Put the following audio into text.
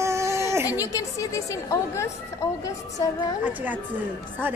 And you can see this in August 7. 8月、そう。